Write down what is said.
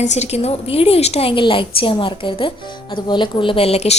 Video ഇഷ്ടമായെങ്കിൽ like ചെയ്യാൻ മറക്കരുത്. അതുപോലെ കൂടുതൽ പേരിലേക്ക്.